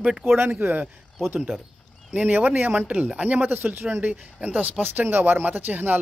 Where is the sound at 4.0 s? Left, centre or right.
Right.